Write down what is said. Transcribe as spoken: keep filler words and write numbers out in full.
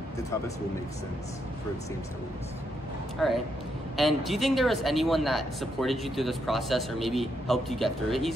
The topics will make sense for the same students. All right. And do you think there was anyone that supported you through this process or maybe helped you get through it easier?